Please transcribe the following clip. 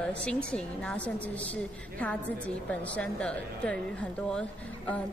心情，那甚至是他自己本身的对于很多。